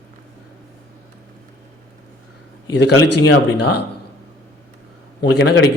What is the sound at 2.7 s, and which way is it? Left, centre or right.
Speech, left.